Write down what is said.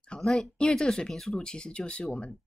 好，那因为这个水平速度其实就是我们。